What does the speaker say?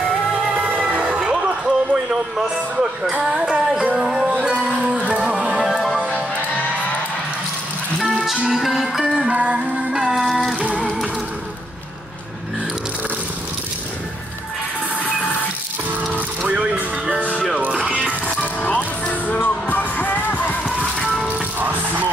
夜ごと思いのますばかり。ただ夜を導くままで。今宵一夜は明日も。